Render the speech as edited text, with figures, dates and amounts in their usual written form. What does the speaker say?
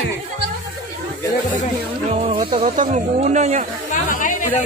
No, hatag-hatag mo una niya.